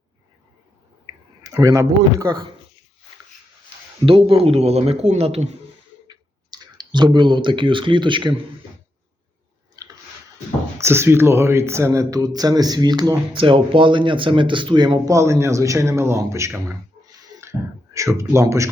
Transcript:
Ви на бройліках. Дооборудували ми комнату. Зробили отакі ось кліточки. Це світло горить, це не тут, це не світло, це опалення. Це ми тестуємо опалення звичайними лампочками. Щоб лампочку.